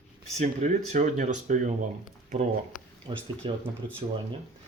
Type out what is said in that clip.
Всім привіт! Сьогодні розповім вам про ось таке от напрацювання.